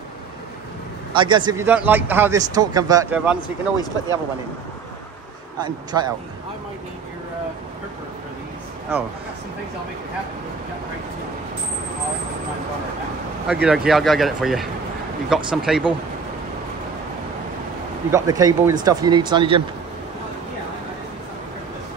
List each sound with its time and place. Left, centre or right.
1.1 s a man's voice: centre
5.6 s a man's voice: centre
13.5 s speech: centre
18.1 s a man's voice: centre